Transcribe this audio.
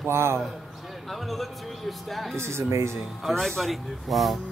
Wow. I'm gonna look through your stack. This is amazing. All right, buddy. Wow.